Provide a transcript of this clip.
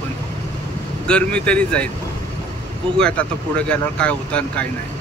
पण गरमी तरी जाईल. बघूयात आता पुढे गेल्यावर काय होतं आणि काय नाही.